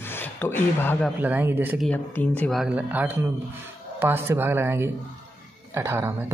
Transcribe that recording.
तो ये भाग आप लगाएंगे, जैसे कि आप 3 से भाग 8 में 5 से भाग लगाएंगे 18 में। तो।